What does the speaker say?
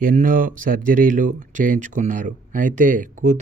ఎన్నో సర్జరీలు చేయించుకున్నారు. అయితే కూతురు.